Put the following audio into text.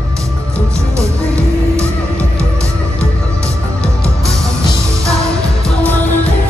Don't you agree? I don't wanna live.